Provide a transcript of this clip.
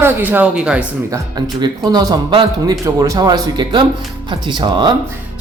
샤워기가 있습니다. 안쪽에 코너 선반 독립적으로 샤워할 수 있게끔 파티션.